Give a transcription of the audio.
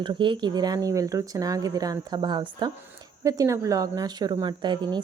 ಎಲ್ಲರೂ ಹೇಗಿದ್ದೀರಾ? ನೀವೆಲ್ಲರೂ ಚೆನ್ನಾಗಿದ್ದೀರಾ ಅಂತ ಭಾವಿಸ್ತಾ ಇವತ್ತಿನ ವ್ಲಾಗ್ನ ಶುರು ಮಾಡ್ತಾ ಇದ್ದೀನಿ.